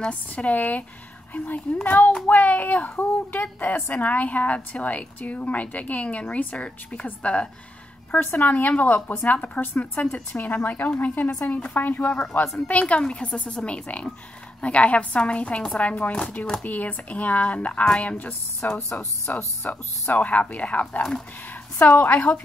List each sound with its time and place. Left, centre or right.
0.1 s a woman's voice: left
8.1 s a woman's voice: left